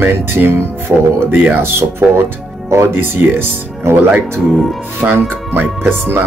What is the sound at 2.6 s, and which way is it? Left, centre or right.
Speech, right.